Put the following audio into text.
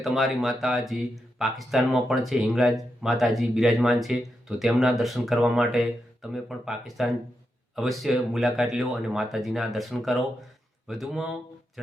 તમારી માતાજી પાકિસ્તાનમાં પણ છે, હિંગળાજ માતાજી બિરાજમાન છે, તો તેમના દર્શન કરવા માટે તમે પણ પાકિસ્તાન અવશ્ય મુલાકાત લો અને માતાજીના દર્શન કરો. વધુમાં.